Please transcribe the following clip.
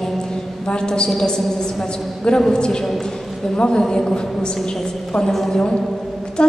Warto się czasem zesłać grobów ciszą, by mowy wieków usłyszeć. One mówią: Kto